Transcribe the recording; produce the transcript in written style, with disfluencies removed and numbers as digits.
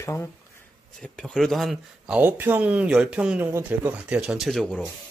평, 3평, 그래도 한 9평, 10평 정도는 될 것 같아요. 전체적으로.